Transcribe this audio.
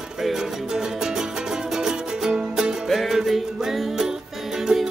Fare thee well. Fare thee well, fare thee.